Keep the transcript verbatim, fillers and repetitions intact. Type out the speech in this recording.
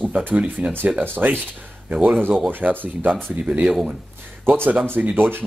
Und natürlich finanziell erst recht. Jawohl, Herr Soros, herzlichen Dank für die Belehrungen. Gott sei Dank sehen die Deutschen